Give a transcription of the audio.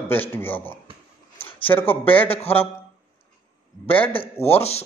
Best ବି ହେବ। ସେରକମ bad ଖରାପ, bad, worse.